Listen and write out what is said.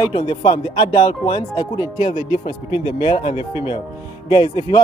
Right on the farm, the adult ones, I couldn't tell the difference between the male and the female. Guys, if you have